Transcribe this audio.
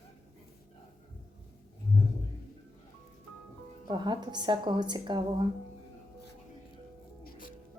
Багато всякого цікавого.